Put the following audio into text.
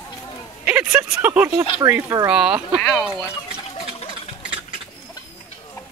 It's a total free-for-all. Wow.